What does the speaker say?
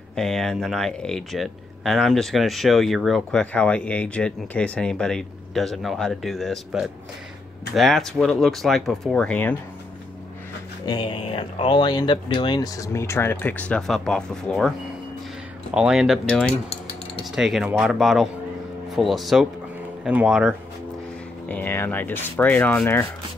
And then I age it. And I'm just going to show you real quick how I age it in case anybody doesn't know how to do this. But that's what it looks like beforehand. And all I end up doing, this is me trying to pick stuff up off the floor. All I end up doing is taking a water bottle full of soap and water, and I just spray it on there.